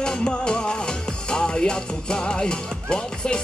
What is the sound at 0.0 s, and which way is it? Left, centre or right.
Music, left.